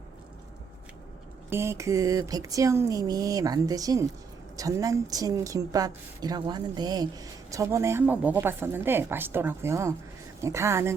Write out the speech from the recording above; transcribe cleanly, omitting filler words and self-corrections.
이게 그 백지영 님이 만드신 전남친 김밥이라고 하는데 저번에 한번 먹어봤었는데 맛있더라고요. 다 아는.